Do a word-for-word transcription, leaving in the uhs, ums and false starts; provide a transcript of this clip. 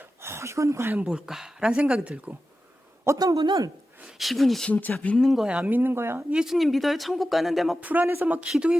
어, 이건 과연 뭘까라는 생각이 들고, 어떤 분은 이분이 진짜 믿는 거야 안 믿는 거야? 예수님 믿어야 천국 가는데 막 불안해서 막 기도해.